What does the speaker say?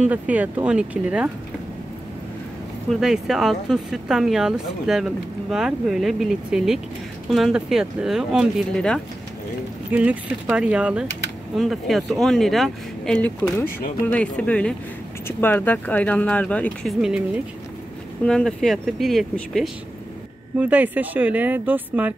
Bunun da fiyatı 12 lira. Burada ise altın süt, tam yağlı sütler var. Böyle 1 litrelik. Bunların da fiyatları 11 lira. Günlük süt var yağlı. Onun da fiyatı 10 lira 50 kuruş. Burada ise böyle küçük bardak ayranlar var. 200 milimlik. Bunların da fiyatı 1,75. Burada ise şöyle Dost marka.